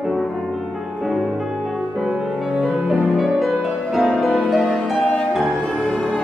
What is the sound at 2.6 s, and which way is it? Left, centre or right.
Music, centre.